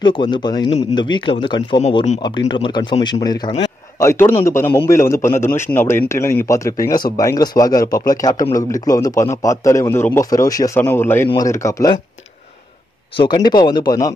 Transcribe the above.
Look வந்து பார்த்தீங்கன்னா இன்னும் இந்த வீக்கில் வந்து கன்ஃபார்மாக வரும் அப்படின்ற மாதிரி கன்ஃபர்மேஷன் பண்ணியிருக்காங்க. அது தொடர்ந்து வந்து பார்த்தீங்கன்னா மும்பையில் வந்து பார்த்தீங்கன்னா தனுஷ் அவரோட என்ட்ரிலாம் நீங்கள் பார்த்துருப்பீங்க. ஸோ பயங்கர ஸ்வாகாக இருப்பாப்புல. கேப்டன் லுக்கில் வந்து பார்த்தீங்கன்னா பார்த்தாலே வந்து ரொம்ப ஃபெரோஷியஸான ஒரு லைன் மாதிரி இருக்காப்புல. ஸோ கண்டிப்பாக வந்து பார்த்தீங்கன்னா